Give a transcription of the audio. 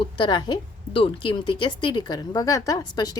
उत्तर आहे 2, किमतीचे स्थिरीकरण. बघा आता स्पष्टी.